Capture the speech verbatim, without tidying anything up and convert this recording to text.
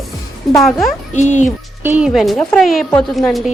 బాగా ఈ ఈవెన్గా ఫ్రై అయిపోతుందండి.